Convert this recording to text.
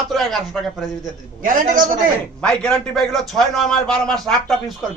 মাত্র 1100 টাকা প্রাইস দিতে দিব। গ্যারান্টি কত দিন? ভাই গ্যারান্টি ভাই এগুলো 6, 9 মাস, 12 মাস রাফ টাফ use করবে।